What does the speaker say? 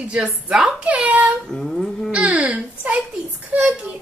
Just don't care. Take these cookies.